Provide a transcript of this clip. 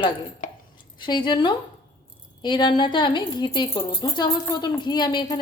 লাগে, সেই জন্য এই রান্নাটা আমি ঘিতেই করব। 2 চামচ মতন ঘি আমি এখানে।